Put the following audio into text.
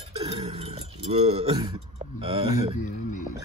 Look.